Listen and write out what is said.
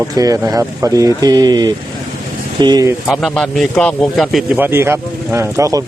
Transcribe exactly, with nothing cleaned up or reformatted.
เคนะครับ พอดีที่ ที่ปั๊มน้ำมันมีกล้องวงจรปิดอยู่พอดีครับอ่าก็คน